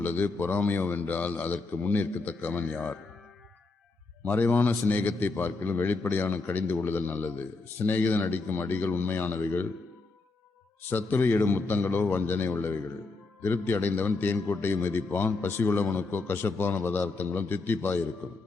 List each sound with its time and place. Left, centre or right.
0.0 s a man's voice: left
4.3 s a man's voice: left
10.8 s a man's voice: left